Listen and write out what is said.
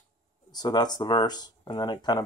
So that's the verse, and then it kind of